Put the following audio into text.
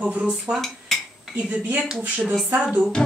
Powrósła i wybiegłszy do sadu,